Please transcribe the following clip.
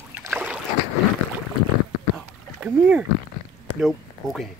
Oh, come here. Nope. Okay.